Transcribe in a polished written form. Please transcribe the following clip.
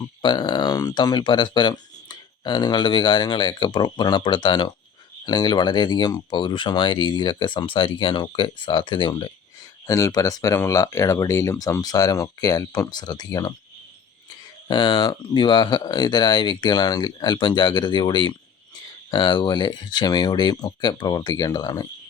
തമ്മിൽ പരസ്പരം നിങ്ങളുടെ വികാരങ്ങളെയൊക്കെ വ്രണപ്പെടുത്താനോ അല്ലെങ്കിൽ വളരെയധികം പൗരുഷമായ രീതിയിലൊക്കെ സംസാരിക്കാനോ ഒക്കെ സാധ്യതയുണ്ട്. അതിനാൽ പരസ്പരമുള്ള ഇടപെടലും സംസാരമൊക്കെ അല്പം ശ്രദ്ധിക്കണം. വിവാഹിതരായ വ്യക്തികളാണെങ്കിൽ അല്പം ജാഗ്രതയോടെയും അതുപോലെ ക്ഷമയോടെയും ഒക്കെ പ്രവർത്തിക്കേണ്ടതാണ്.